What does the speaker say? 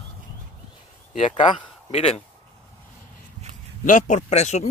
Y acá, miren, no es por presumir.